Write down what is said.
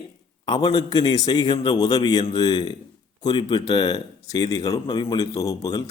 அவனுக்கு நீ செய்கின்ற உதவி என்று குறிப்பிட்ட செய்திகளும் நபிமொழி தொகுப்புகள்.